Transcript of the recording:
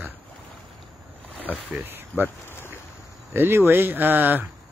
A fish. But anyway,